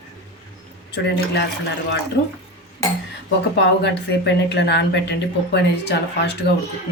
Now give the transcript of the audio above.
చూడండి, గ్లాసున్నర వాటరు. ఒక పావు గంట సేపు అయినా ఇట్లా నానబెట్టండి. పప్పు అనేది చాలా ఫాస్ట్గా ఉడుకుతుంది.